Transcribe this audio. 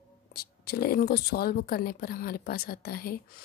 चलो इनको सॉल्व करने पर हमारे पास आता है।